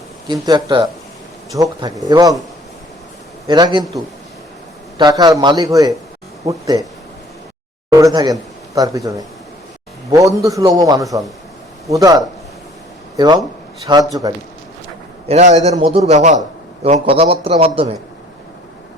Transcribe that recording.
কিন্তু একটা ঝোঁক থাকে এবং এরা কিন্তু টাকার মালিক হয়ে উঠতে করে থাকেন তার পিছনে। বন্ধুসুলভ মানুষ হন, উদার এবং সাহায্যকারী। এরা এদের মধুর ব্যবহার এবং কথাবার্তার মাধ্যমে।